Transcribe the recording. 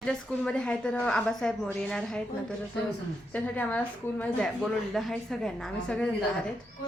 माझ्या स्कूलमध्ये आहे तर आबासाहेब मोरे येणार आहेत ना, तर त्यासाठी आम्हाला स्कूलमध्ये बोलवलेलं आहे सगळ्यांना. आम्ही सगळेजण जाणार आहेत.